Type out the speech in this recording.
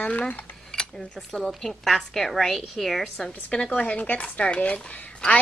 In this little pink basket right here. So I'm just going to go ahead and get started. I